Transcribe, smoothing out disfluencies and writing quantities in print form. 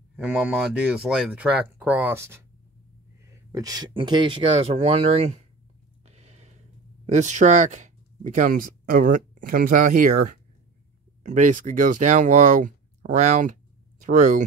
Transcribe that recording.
And what I'm going to do is lay the track across, which, in case you guys are wondering, this track comes out here. It basically goes down low, around, through.